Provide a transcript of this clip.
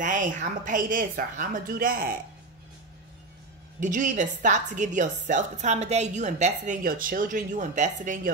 Dang, how I'ma pay this or how I'ma do that? Did you even stop to give yourself the time of day? You invested in your children. You invested in